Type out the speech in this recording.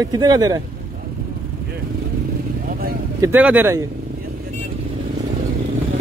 कितने का दे रहा है? कितने का दे रहा है ये?